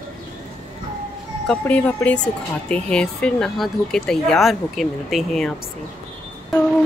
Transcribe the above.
कपड़े वपड़े सुखाते हैं, फिर नहा धो के तैयार होके मिलते हैं आपसे।